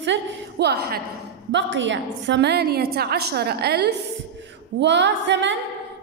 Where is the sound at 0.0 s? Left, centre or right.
Right.